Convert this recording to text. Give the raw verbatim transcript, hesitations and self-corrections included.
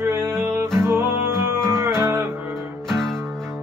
Israel forever.